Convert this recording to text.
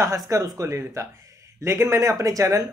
हंसकर उसको ले लेता। लेकिन मैंने अपने चैनल